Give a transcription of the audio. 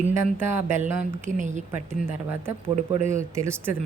పిండంతా బెల్లానికి నెయ్యికి పట్టిన తర్వాత పొడి పొడి తెలుస్తుంది.